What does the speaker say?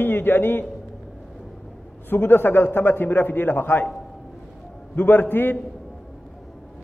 Jedhanii suguda 90 timira fidee lafa kaa'e. Dubartiin.